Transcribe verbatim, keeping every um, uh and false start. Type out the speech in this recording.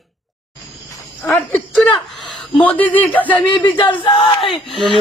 আর কিচ্ছু না, মোদিজির কাছে আমি বিচার চাই।